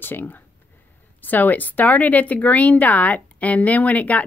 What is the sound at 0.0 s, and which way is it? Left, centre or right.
Speech, left.